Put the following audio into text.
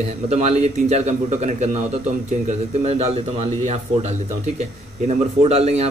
हैं। मतलब मान लीजिए 3-4 कंप्यूटर कनेक्ट करना होता तो हम चेंज कर सकते हैं। मैं डाल देता हूँ, मान लीजिए यहाँ 4 डाल देता हूँ, ठीक है। ये नंबर 4 डाल देंगे यहाँ।